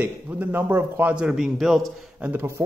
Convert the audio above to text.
With the number of quads that are being built and the performance.